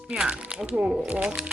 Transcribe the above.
เนี่ย โอ้โห